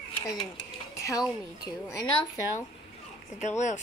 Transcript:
Doesn't tell me to. And also, there's a little